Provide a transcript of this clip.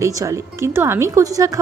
চলে, কিন্তু আমি কচু শাক।